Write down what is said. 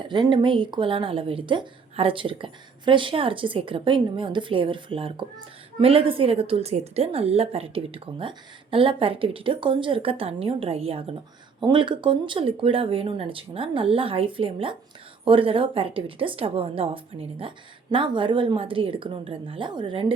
ரெண்டுமே ஈக்குவலான அளவு எடுத்து அரைச்சிருக்கேன். ஃப்ரெஷ்ஷாக அரைச்சி சேர்க்குறப்ப இன்னுமே வந்து ஃப்ளேவர்ஃபுல்லாக இருக்கும். மிளகு சீரகத்தூள் சேர்த்துட்டு நல்லா பரட்டி விட்டுக்கோங்க. நல்லா பரட்டி விட்டுட்டு கொஞ்சம் இருக்க தண்ணியும் ட்ரை ஆகணும். உங்களுக்கு கொஞ்சம் லிக்விடாக வேணும்னு நினச்சிங்கன்னா நல்லா ஹை ஃப்ளேமில் ஒரு தடவை பரட்டி விட்டுட்டு ஸ்டவ்வை வந்து ஆஃப் பண்ணிவிடுங்க. நான் வறுவல் மாதிரி எடுக்கணுன்றதுனால ஒரு 2